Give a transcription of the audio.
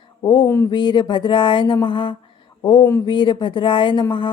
ॐ वीरभद्राय नमः। ॐ वीरभद्राय नमः।